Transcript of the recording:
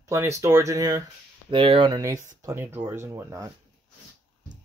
Plenty of storage in here. There, underneath, plenty of drawers and whatnot.